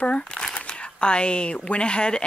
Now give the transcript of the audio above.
I went ahead